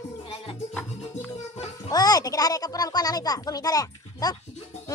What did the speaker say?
Oi, te kira hare kapuram kuan anu itu, aku mithare. To.